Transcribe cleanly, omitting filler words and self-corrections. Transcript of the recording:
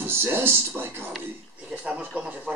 Possessed by Kali. Y que estamos como si fuéramos.